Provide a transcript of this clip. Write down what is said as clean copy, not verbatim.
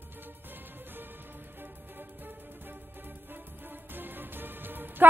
(no speech)